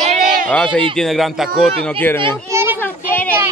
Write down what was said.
Ah, sí, ahí tiene el gran tacote y no quiere, mira.